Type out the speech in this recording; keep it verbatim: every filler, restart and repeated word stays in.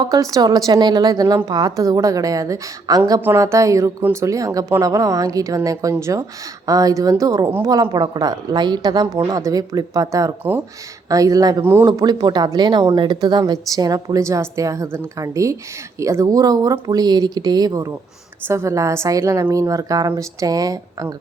Local ஸ்டோரில் சென்னையிலலாம் இதெல்லாம் பார்த்தது கூட கிடையாது. அங்கே போனால் தான் இருக்கும்னு சொல்லி அங்கே போனப்போ நான் வாங்கிட்டு வந்தேன் கொஞ்சம். இது வந்து ரொம்பலாம் போடக்கூடாது, லைட்டாக தான் போடணும். அதுவே புளிப்பாக தான் இருக்கும். இதெல்லாம் இப்போ மூணு புளி போட்டு அதுலேயே நான் ஒன்று எடுத்து தான் வச்சேன். ஏன்னா புளி ஜாஸ்தி ஆகுதுன்னுக்காண்டி. அது ஊற ஊற புளி ஏறிக்கிட்டே வரும். ஸோ சைடில் நான் மீன் வறுக்க ஆரம்பிச்சிட்டேன். அங்கே.